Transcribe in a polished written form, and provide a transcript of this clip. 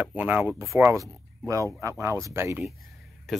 When I was a baby, because